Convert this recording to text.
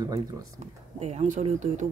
많이 들어왔습니다. 네, 양서류들도.